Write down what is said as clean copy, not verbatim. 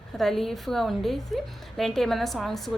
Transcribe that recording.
రిలీఫ్గా ఉండేసి, లేదంటే ఏమైనా సాంగ్స్.